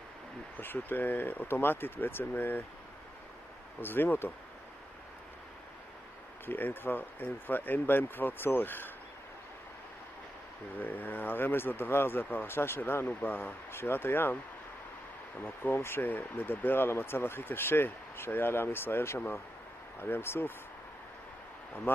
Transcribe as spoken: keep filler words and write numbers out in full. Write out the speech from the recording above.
פשוט אוטומטית בעצם עוזבים אותו, כי אין כבר, אין כבר, אין בהם כבר צורך. והרמז לדבר זה הפרשה שלנו בשירת הים, המקום שמדבר על המצב הכי קשה שהיה לעם ישראל שם על ים סוף. אמר